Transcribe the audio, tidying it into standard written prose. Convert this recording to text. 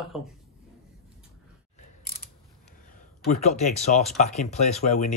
Back on. We've got the exhaust back in place where we